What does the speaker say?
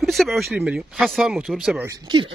ب 27 مليون، خاصها الموتور ب 27 كيف.